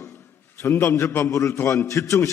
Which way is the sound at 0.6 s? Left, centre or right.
Left.